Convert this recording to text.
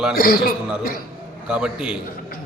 వచ్చేస్తున్నారు. కాబట్టి.